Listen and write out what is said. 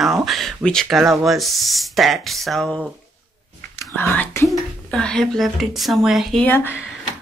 Now which color was that? So I think I have left it somewhere here.